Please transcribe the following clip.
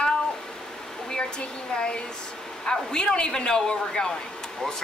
Now we are taking you guys out. We don't even know where we're going.